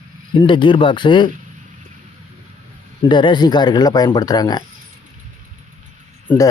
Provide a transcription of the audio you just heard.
இந்த கீர் பாக்ஸு இந்த ரேசிங் கார்களில் பயன்படுத்துகிறாங்க. இந்த.